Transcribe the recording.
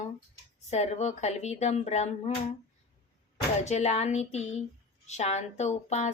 सर्व खल्विदं ब्रह्म प्रजलानिति शांत.